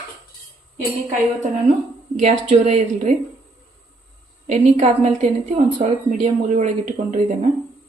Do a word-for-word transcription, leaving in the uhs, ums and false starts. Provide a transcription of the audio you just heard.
ಎಣ್ಣೆ ಕಾಯುವತನೂ ಗ್ಯಾಸ್ ಜೋರೇ ಇರಲ್ರಿ. ಎಣ್ಣೆ ಕಾದ್ಮೇಲೆ ಏನೈತಿ, ಒಂದು ಸ್ವಲ್ಪ ಮೀಡಿಯಮ್ ಉರಿ ಒಳಗೆ ಇಟ್ಕೊಂಡ್ರಿ ಇದನ್ನು.